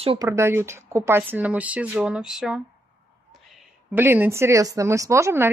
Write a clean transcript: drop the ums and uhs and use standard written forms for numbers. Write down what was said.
Все продают к купательному сезону, все. Блин, интересно, мы сможем на